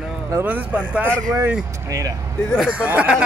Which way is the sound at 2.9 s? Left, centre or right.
Centre.